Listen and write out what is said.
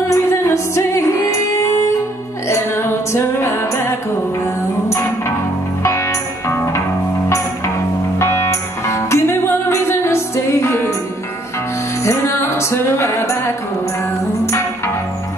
Reason to stay here, and I'll turn right back around. Give me one reason to stay here, and I'll turn right back around.